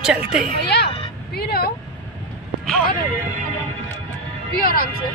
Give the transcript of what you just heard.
चलते। भैया पी रहे हो? अरे पियो आराम से।